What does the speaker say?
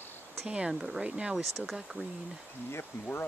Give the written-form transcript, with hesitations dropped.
tan, but right now we still got green. Yep, and we're